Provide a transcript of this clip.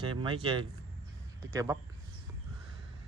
Mấy cái cây bắp.